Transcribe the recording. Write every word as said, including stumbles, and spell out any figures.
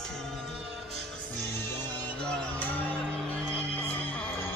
Di dalam.